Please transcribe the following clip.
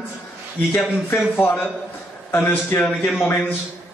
I acabin fent fora en els que en aquests moments.